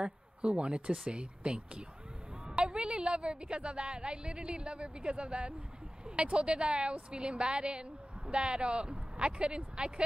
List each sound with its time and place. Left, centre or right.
0.0 s speech: right